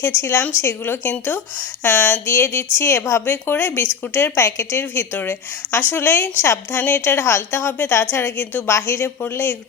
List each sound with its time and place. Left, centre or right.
0.0 s a woman's voice: left; by 2.2 s centre
2.2 s speech: left
3.2 s a woman's voice: left
8.6 s speech: left